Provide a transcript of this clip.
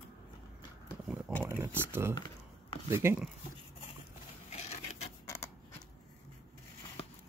Oh, and it's the game.